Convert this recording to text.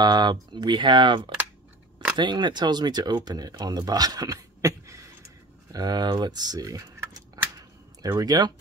We have a thing that tells me to open it on the bottom. Let's see. There we go.